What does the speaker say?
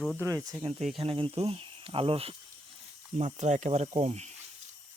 রোদ রয়েছে, কিন্তু এখানে কিন্তু আলোর মাত্রা একেবারে কম।